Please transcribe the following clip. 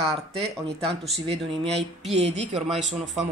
Arte, ogni tanto si vedono i miei piedi che ormai sono famosi.